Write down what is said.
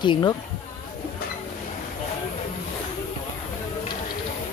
Chiên nước.